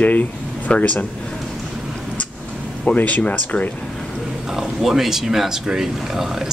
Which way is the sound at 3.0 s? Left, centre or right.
Left.